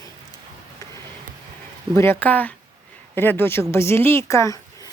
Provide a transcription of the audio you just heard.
Буряка, рядочок базиліка.